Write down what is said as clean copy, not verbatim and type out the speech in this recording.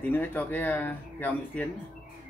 Tí nữa cho cái keo Mỹ Tiến.